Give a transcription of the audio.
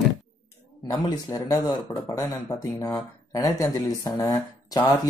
நம்ம லிஸ்ட்டில் ரெண்டாவது வரப்போட படம் என்னன்னு பார்த்தீங்கன்னா 2005 ரிலீஸ் ஆன சார்லி.